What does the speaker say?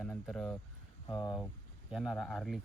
त्यानंतर येणारा आर्ली.